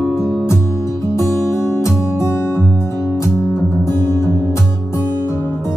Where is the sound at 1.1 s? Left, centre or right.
Left.